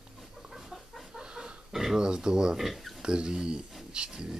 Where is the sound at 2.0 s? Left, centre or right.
Right.